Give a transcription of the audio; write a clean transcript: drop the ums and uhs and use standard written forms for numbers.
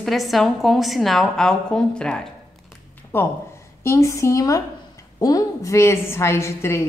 Expressão com o sinal ao contrário. Bom, em cima, 1 vezes raiz de 3.